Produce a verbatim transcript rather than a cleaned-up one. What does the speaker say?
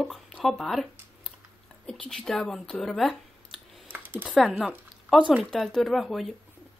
Habár egy kicsit el van törve. Itt fenn, na, az van itt eltörve, hogy.